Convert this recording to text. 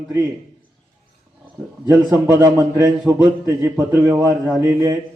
मंत्री, जलसंपदा मंत्र्यांसोबत त्याचे पत्रव्यवहार झालेले आहेत.